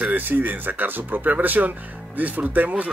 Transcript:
Se decide en sacar su propia versión, disfrutemos.